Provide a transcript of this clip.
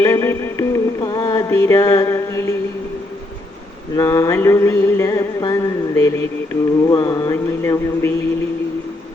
മേളമിട്ടു പാതിരാക്കിളി, നാലു നീല പന്തലിട്ടു വാനിലമ്പിളി.